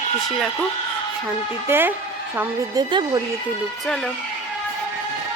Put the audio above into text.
খুশি রাখুক, শান্তিতে সমৃদ্ধিতে ভরিয়ে তুলুক। চলো।